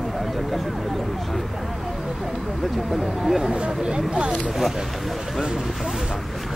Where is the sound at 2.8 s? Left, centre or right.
Centre.